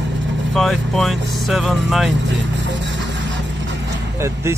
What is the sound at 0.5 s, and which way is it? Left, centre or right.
Speech, centre.